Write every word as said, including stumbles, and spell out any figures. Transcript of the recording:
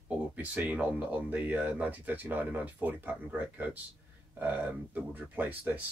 What would be seen on, on the uh, nineteen thirty-nine and nineteen forty pattern greatcoats um, that would replace this.